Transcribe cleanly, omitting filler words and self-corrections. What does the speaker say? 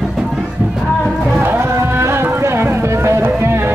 Akan.